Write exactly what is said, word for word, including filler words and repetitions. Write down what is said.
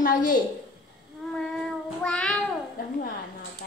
Màu gì? Màu vàng. Đúng rồi, màu.